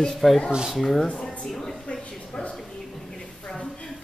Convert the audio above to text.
Newspapers here. That's the only place you're supposed to be able to get it from.